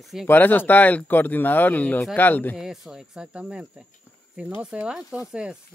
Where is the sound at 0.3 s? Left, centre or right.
Left.